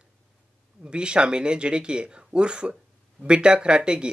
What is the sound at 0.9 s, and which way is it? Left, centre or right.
Speech, right.